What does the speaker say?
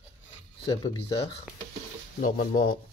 C'est un peu bizarre. Normalement,